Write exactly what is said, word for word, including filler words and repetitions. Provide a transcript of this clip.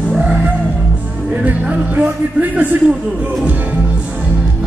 Ele tá no troco em trinta segundos.